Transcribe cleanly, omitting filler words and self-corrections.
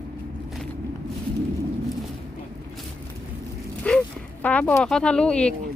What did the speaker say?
ฝาบ่อเขาทะลุอีก